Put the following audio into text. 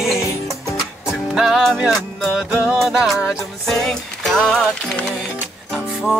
틈나면 너도 나 좀 생각해. I'm for